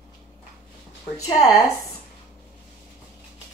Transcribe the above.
For chest,